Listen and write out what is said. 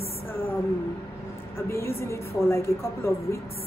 I've been using it for like a couple of weeks.